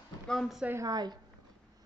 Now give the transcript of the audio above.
Mom, say hi.